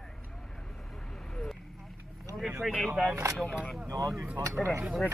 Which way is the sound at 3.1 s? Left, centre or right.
Right.